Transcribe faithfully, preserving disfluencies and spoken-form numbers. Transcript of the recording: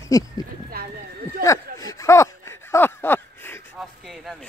ötszáz euró. Gyorsan. Azt kéne, nem.